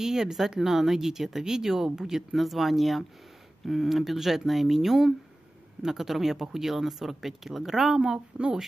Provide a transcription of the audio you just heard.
И обязательно найдите это видео, будет название «Бюджетное меню», на котором я похудела на 45 килограммов. Ну, в общем,